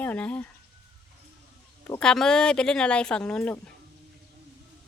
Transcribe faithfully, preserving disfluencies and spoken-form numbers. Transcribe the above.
นะ ผู้คำเอ้ย ไปเล่นอะไรฝั่งนู้นลูก